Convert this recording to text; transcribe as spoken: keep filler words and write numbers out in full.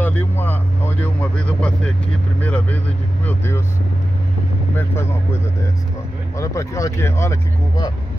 Ali uma, onde uma vez eu passei aqui, primeira vez, eu digo, meu Deus, como é que faz uma coisa dessa? Ó, olha para aqui, olha aqui, olha que curva.